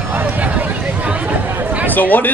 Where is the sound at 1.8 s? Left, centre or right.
Left.